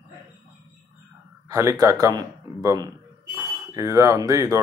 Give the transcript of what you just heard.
ஹலிககம்பம். இதுதான் வந்து இதோட.